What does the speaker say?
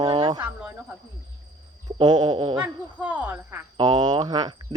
เดือนละ300เนาะค่ะพี่ โอ้โอ้โอ้ บ้านผู้ข้อเหรอค่ะ อ๋อฮะ